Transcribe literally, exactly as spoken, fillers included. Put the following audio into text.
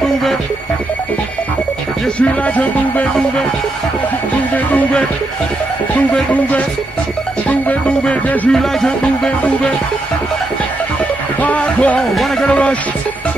Move it. Yes, you like to move it, move it. Move it, move it. Move it, move it. Move it, move it. Yes, you like to move it, move it. Hardcore, wanna get a rush.